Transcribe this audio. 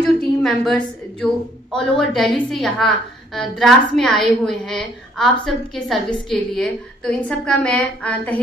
जो team members जो all over Delhi से यहाँ द्रास में आए हुए हैं आप सब के सर्विस के लिए, तो इन सब का मैं तहे